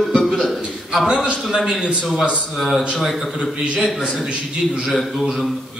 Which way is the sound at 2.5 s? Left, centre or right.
Centre.